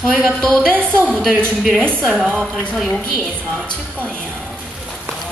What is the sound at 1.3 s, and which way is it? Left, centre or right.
Speech, right.